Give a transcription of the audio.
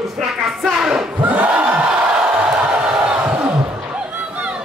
Fracassaram!